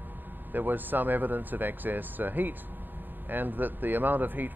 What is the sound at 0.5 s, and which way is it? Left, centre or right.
Speech, right.